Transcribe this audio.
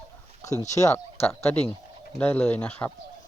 ขึงเชือกกับกระดิ่งได้เลยนะครับ